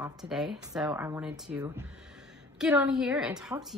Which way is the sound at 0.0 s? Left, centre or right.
Centre.